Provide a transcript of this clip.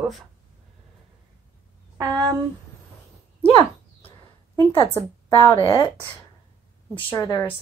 Yeah, I think that's about it. I'm sure there are